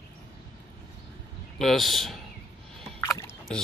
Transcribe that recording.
This is